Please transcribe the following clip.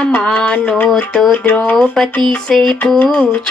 मानो तो द्रौपदी से पूछ।